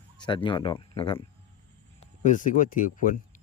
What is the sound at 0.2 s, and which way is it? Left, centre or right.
Speech, centre.